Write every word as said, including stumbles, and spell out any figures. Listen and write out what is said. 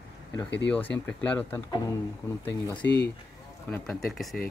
El objetivo siempre es claro, estar con un, con un técnico así, con el plantel que se,